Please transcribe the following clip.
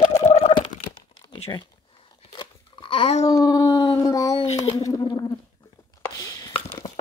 You try.